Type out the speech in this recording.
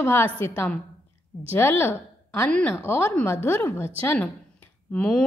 भाषितम, जल, अन्न और मधुर वचन।